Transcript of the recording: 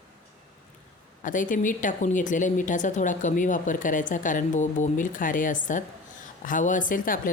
आता इथे मीठ टाकून घेतलेलं आहे. मिठाचा थोडा कमी वापर करायचा, कारण बोंबील खारे असतात. हवं असेल तर आपल्याला.